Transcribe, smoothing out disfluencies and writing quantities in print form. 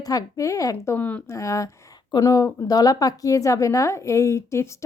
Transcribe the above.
থাকবে, একদম কোনো দলা পাকিয়ে যাবে না। এই টিপসটা।